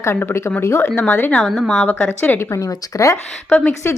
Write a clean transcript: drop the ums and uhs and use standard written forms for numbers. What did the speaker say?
கண்டுபிடிக்க முடியும். இந்த மாதிரி நான் வந்து மாவை கரைச்சி ரெடி பண்ணி வச்சுக்கிறேன். இப்போ மிக்சி